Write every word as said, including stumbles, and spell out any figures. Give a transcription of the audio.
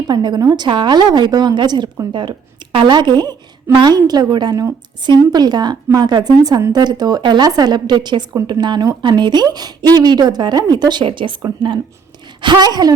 పండుగను చాలా వైభవంగా జరుపుకుంటారు. అలాగే మా ఇంట్లో కూడాను సింపుల్గా మా కజిన్స్ అందరితో ఎలా సెలబ్రేట్ చేసుకుంటున్నాను అనేది ఈ వీడియో ద్వారా మీతో షేర్ చేసుకుంటున్నాను. Hi, hello.